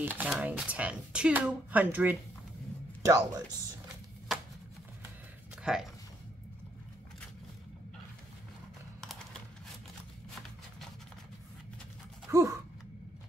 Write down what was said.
9, 10, $200. Okay. Whew.